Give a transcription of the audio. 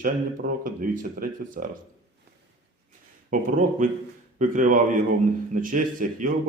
Пророка, дивіться Третє царство. Бо пророк викривав його в нечестях, його.